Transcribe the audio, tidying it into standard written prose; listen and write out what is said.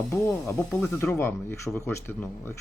Або палити дровами, якщо ви хочете, ну, якщо.